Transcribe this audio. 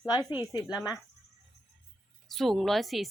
140แล้วมะ สูง140